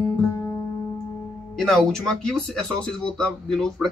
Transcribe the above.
E na última aqui, é só vocês voltar de novo para